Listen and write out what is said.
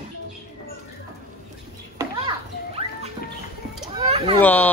우와.